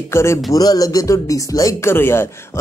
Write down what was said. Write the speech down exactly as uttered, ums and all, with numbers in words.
करे, बुरा लगे तो डिसलाइक करो यार।